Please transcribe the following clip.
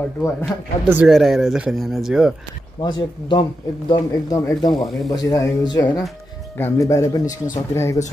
होइन, कस्तो सुकाइरहेको रहेछ फेरि यहाँनिर चाहिँ हो। म चाहिँ एकदम एकदम एकदम एकदम घरै बसिरहेको छु होइन, घामले बाहिर पनि निस्किन सकिरहेको।